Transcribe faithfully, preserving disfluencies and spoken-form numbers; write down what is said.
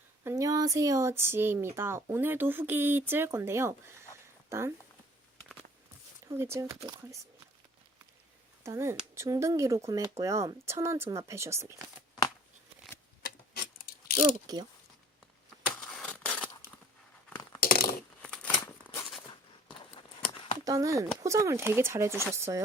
안녕하세요, 지혜입니다. 오늘도 후기 찍을 건데요. 일단 후기 찍어보도록 하겠습니다. 일단은 중등기로 구매했고요. 천 원 증납해 주셨습니다. 뜯어볼게요. 일단은 포장을 되게 잘해주셨어요.